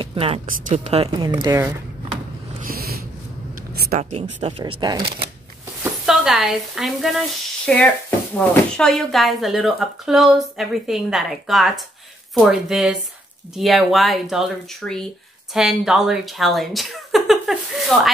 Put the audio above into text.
Knickknacks to put in their stocking stuffers, guys. So guys, I'm gonna show you guys a little up close everything that I got for this DIY Dollar Tree $10 challenge. So I